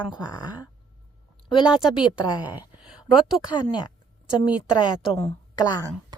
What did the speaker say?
างขวา เวลาจะบีบแตร รถทุกคันเนี่ยจะมีแตรตรงกลาง